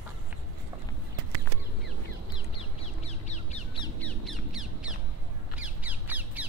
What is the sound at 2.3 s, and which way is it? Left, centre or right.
Crow, centre.